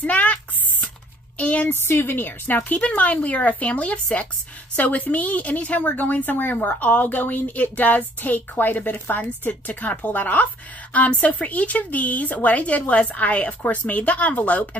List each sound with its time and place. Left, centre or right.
0.0 s a sound: left
1.4 s a woman's voice: left
1.7 s a woman's voice: left
2.8 s a woman's voice: left